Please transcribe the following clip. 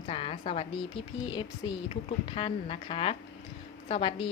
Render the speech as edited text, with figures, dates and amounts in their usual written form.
จ๋าสวัสดีพี่ๆ FC ทุกๆท่านนะคะ สวัสดี